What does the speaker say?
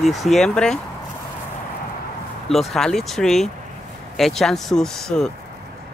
Diciembre, los holly tree echan sus.